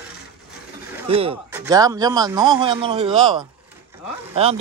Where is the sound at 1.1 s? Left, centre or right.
Centre.